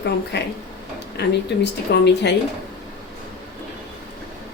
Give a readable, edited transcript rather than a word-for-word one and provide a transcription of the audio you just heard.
কম খায়, আমি একটু মিষ্টি কমই খাই।